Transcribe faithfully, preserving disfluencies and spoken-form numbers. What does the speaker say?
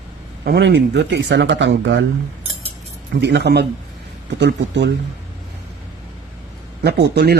Amo nang nindot kay isa lang katanggal. Hindi na ka magputol-putol. Naputol nila.